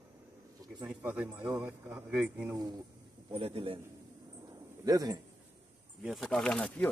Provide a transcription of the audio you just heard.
Porque se a gente fazer maior, vai ficar agredindo o polietileno. Beleza, gente? E essa caverna aqui, ó.